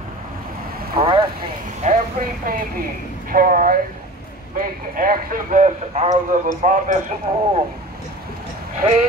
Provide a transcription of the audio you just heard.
Blessing every baby child, make exodus out of mother's womb.